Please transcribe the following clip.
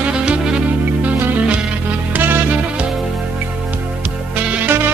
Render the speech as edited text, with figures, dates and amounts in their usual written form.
(no speech)